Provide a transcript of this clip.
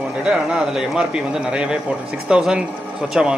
200. ஆனால் அதில் எம்ஆர்பி வந்து நிறையவே போட்டு 6000 சொச்சம்.